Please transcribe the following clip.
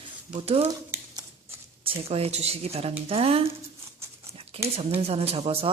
모두 제거해 주시기 바랍니다. 이렇게 접는 선을 접어서.